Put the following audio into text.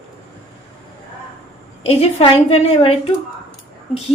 এই যে ফ্রাইং প্যানে এবার একটু ঘি।